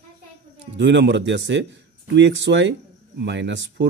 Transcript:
2 নম্বৰত দিয়া আছে 2xy minus 4।